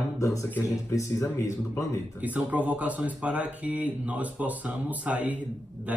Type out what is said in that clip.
Mudança que a gente precisa mesmo do planeta. E são provocações para que nós possamos sair.